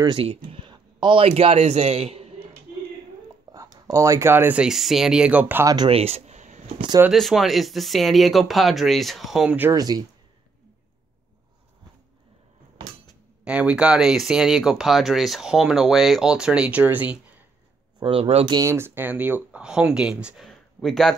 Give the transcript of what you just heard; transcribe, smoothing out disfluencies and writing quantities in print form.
Jersey. All I got is a San Diego Padres. So this one is the San Diego Padres home jersey. And we got a San Diego Padres home and away alternate jersey for the road games and the home games. We got